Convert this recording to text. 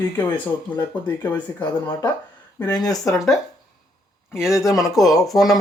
EKYC అవుతుంది, లేకపోతే eKYC కాదనమాట. మీరు ఏం చేస్తారంటే ఏదైతే మనకు ఫోన్ నెంబర్.